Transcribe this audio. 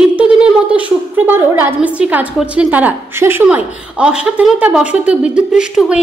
নিত্যদিনের মতো শুক্রবারও রাজমিস্ত্রি কাজ করছিলেন তারা। সে সময় অসাবধানতা বশত বিদ্যুৎপৃষ্ট হয়ে